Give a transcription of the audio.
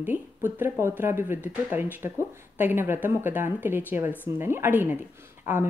పుత్ర పౌత్రాభివృద్ధితో తరించుటకు తగిన వ్రతం ఒకదాన్ని తెలియచేయవలసిందని అడిగినది. ఆమె.